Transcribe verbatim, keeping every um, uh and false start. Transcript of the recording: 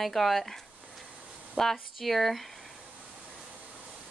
I got last year.